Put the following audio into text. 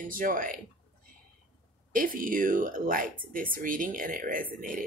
Enjoy. If you liked this reading and it resonated,